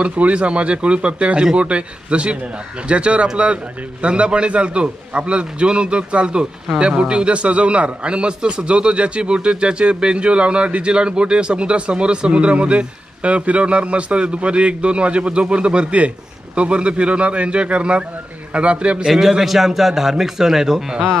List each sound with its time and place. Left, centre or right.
0.0 s a man's voice: right
19.0 s a man's voice: centre